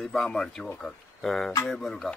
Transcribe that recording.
बामण च वखा। हाँ। ये मुल्का।